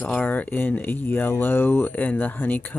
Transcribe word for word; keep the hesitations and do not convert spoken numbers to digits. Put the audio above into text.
Are in yellow and the honeycomb.